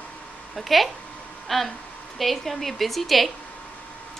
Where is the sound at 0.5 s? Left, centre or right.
Centre.